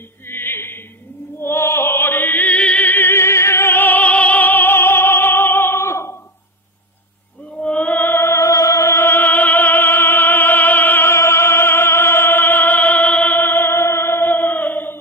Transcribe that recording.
Fin morir.